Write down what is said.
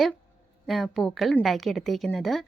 പൂക്കൾ ഉണ്ടാക്കിയെടുത്തേക്കുന്നത്.